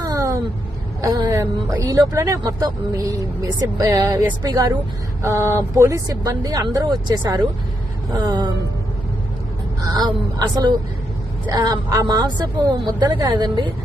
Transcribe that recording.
ఈ లోపలనే మొత్తం మీ ఎస్పీ గారు, పోలీస్ సిబ్బంది అందరూ వచ్చేసారు. అసలు ఆ మాంసపు ముద్దలు కాదండి.